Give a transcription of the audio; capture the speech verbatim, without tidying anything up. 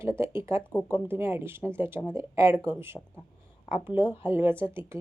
तर एकात कोकम तुम्ही ॲडिशनल त्याच्यामध्ये ॲड करू शकता. आपलं हलव्याचं तिकलं.